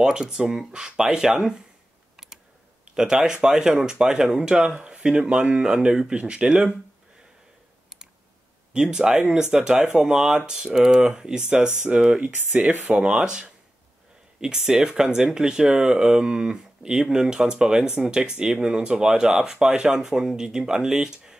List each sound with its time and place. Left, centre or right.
0.0 s speech: centre
2.1 s typing: centre
2.9 s speech: centre
8.7 s speech: centre; by 13.1 s right
13.1 s speech: centre